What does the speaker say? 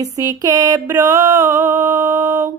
Se quebrou.